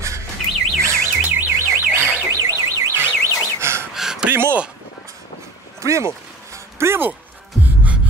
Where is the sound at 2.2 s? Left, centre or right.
Right.